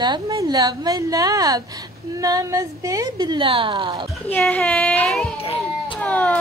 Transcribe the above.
Love, my love, my love. Mama's baby love. Yay! Oh.